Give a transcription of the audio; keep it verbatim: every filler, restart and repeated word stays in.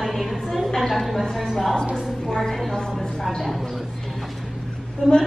Davidson and Doctor Messer as well for support and help on this project. The